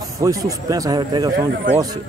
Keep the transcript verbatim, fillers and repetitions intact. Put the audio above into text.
Foi suspensa a reintegração de posse.